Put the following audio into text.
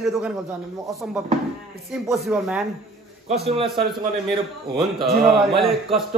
दोकान खोल्छ भने म असम्भव, it's impossible man. कस्टमरलाई service गर्ने मेरो हो नि त। जिम्मेवारी। मैले।